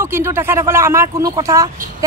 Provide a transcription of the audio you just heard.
কিন্তু তেখেতসকলে আমাৰ কোনো কথা।